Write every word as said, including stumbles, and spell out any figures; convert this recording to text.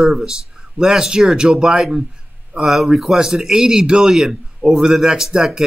Service. Last year, Joe Biden uh, requested eighty billion dollars over the next decade.